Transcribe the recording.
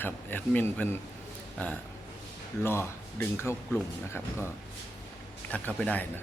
ครับแอดมินเพิ่น รอดึงเข้ากลุ่มนะครับ ก็ ทักเข้าไปได้นะ